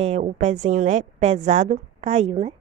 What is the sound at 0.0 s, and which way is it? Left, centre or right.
Speech, right.